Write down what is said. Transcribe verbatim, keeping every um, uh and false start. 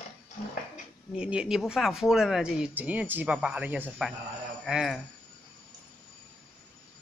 你你你不发火了嘛？这整天鸡巴巴的也是烦，哎。